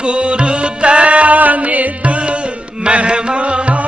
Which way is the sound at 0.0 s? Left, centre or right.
Right.